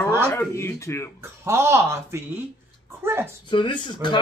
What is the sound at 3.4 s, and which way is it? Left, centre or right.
Speech, centre.